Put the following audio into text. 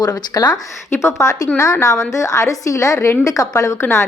ஊற வச்சுக்கலாம். இப்போ பார்த்திங்கன்னா நான் வந்து அரிசியில் 2 கப் அளவுக்கு நான்